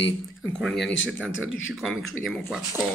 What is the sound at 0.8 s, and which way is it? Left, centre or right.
Speech, left.